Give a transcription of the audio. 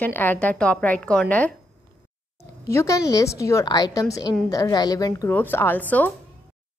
At the top right corner. You can list your items in the relevant groups also.